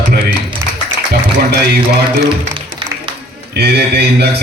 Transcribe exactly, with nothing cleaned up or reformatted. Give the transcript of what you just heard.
ప్రవీణ్. తప్పకుండా ఈ వార్డు ఏదైతే ఇందాక.